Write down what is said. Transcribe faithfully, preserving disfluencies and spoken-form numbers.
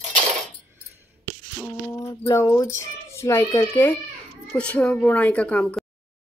और ब्लाउज सिलाई करके कुछ बुनाई का काम कर।